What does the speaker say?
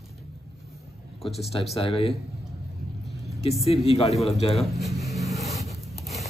कुछ इस टाइप से आएगा ये, किसी भी गाड़ी में लग जाएगा।